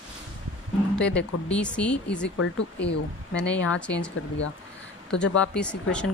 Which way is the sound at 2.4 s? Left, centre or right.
Left.